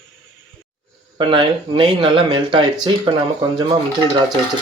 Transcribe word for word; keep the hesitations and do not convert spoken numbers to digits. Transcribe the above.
இப்போ நெய் நெய் நல்லா மெல்ட் ஆயிடுச்சு. இப்போ நம்ம கொஞ்சமாக முந்திரி திராட்சை வச்சு.